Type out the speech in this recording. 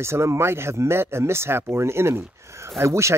might have met a mishap or an enemy. I wish I